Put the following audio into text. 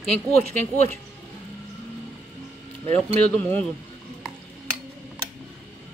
Quem curte, quem curte? Melhor comida do mundo.